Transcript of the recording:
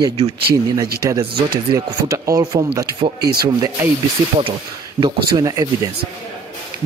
Juu chini na jitihada zote zile kufuta all form 34 is from the IEBC portal ndo kusiwe na evidence.